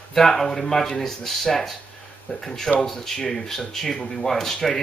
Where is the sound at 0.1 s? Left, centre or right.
Centre.